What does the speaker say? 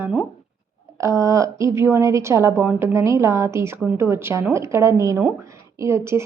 ఈ వ్యూ అనేది చాలా బాగుంటుందని ఇలా తీసుకుంటూ వచ్చాను. ఇక్కడ నేను ఇది వచ్చేసి.